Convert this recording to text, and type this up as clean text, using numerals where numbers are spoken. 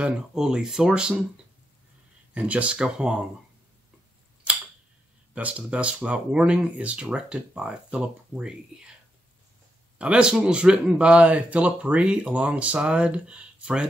Sven Ole Thorsen, and Jessica Huang. Best of the Best Without Warning is directed by Philip Rhee. Now this one was written by Philip Rhee alongside Fred